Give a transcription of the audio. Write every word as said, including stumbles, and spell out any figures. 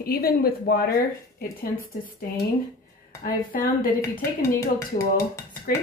Even with water, it tends to stain. I've found that if you take a needle tool, scrape